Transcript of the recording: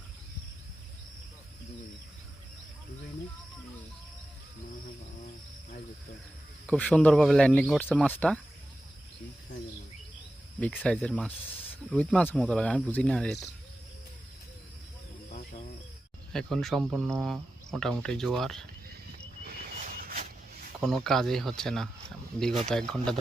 খুব সুন্দরভাবে ল্যান্ডিং করছে মাছটা, বিগ সাইজের মাছ, রুইত মাছের মতো লাগে, আমি বুঝি না রে। এখন সম্পূর্ণ মোটামুটি জোয়ার, কোনো কাজই হচ্ছে না বিগত 1 ঘন্টা।